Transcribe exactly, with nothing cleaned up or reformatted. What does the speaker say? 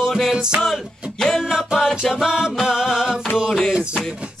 El sol y en la Pachamama florece.